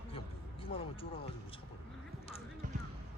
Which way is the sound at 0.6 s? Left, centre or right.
Centre.